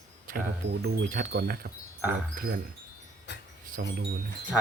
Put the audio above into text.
ใช่หลวงปู่ดูให้ชัดก่อนนะครับเดี๋ยวเคลื่อน ส่องดูนะ